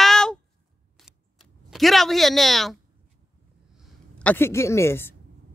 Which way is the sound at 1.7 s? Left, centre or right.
Centre.